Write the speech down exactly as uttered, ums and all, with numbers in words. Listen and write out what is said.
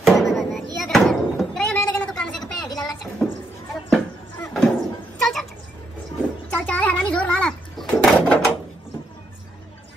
کی آ گرائیاں گرائیاں، میں تاں کہندا توں کم سکھ، بھین دی لگنا۔ چلو چل چل چل چل، حرامی، زور لا لا۔